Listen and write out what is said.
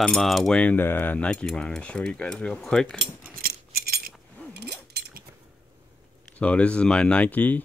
I'm wearing the Nike one. I'm going to show you guys real quick. So this is my Nike.